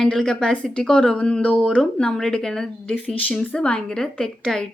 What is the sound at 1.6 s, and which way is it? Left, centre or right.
A woman's voice, centre.